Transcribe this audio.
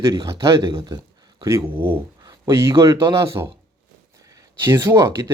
들이 같아야 되거든. 그리고 뭐 이걸 떠나서 진수가 같기 때문에.